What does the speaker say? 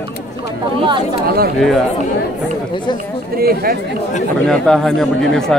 Iya. Ternyata hanya begini saja.